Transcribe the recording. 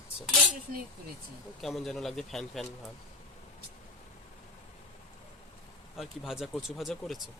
পেঁয়াজ রসুনই করেছি। কেমন যেন লাগছে, ফ্যান ফ্যান ভাব। আর কি ভাজা, কচু ভাজা করেছো?